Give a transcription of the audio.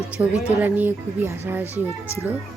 ছবি তোলা নিয়ে খুবই হাসাহাসি হচ্ছিল।